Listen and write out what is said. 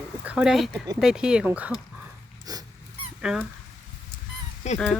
เขาได้ที่ของเขา เอา เอา